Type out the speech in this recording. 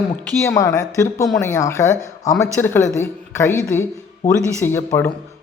முக்கியமான திருப்புமுனையாக அமைச்சர்களது கைது உறுதி செய்யப்படும்.